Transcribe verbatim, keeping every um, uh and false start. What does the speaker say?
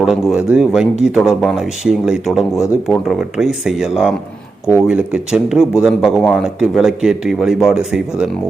தொடங்குவது, வங்கி தொடர்பான விஷயங்களை தொடங்குவது போன்றவற்றை செய்யலாம். கோவிலுக்கு சென்று புதன் பகவானுக்கு விளக்கேற்றி வழிபாடு செய்வதன் மூலம்.